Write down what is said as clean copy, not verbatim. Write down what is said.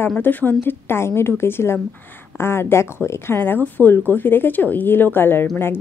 আমরা তো সন্ধ্যের টাইমে ঢুকেছিলাম। আর দেখো এখানে দেখো ফুলকপি দেখেছো, ইয়েলো কালার, মানে।